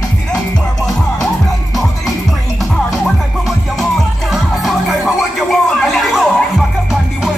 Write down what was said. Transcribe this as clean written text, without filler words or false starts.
See that purple heart, black mahogany, green heart. What type of wood you want, girl? What type of wood you want? Let me go. Back up on the wood.